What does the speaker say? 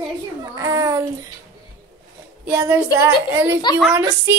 And yeah, there's that. And if you want to see